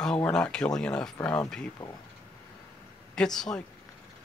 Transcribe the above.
Oh, we're not killing enough brown people. It's like,